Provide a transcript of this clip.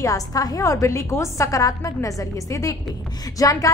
आस्था है और बिल्ली को सकारात्मक नजरिए से देखते हैं। जानकारी।